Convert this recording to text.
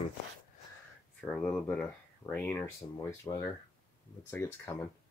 For a little bit of rain or some moist weather. Looks like it's coming.